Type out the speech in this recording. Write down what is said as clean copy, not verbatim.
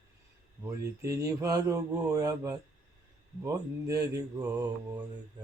বলি তিনি ভালো গো আবার বন্ধের গোবর।